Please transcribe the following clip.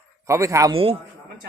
เขาไปขาหมู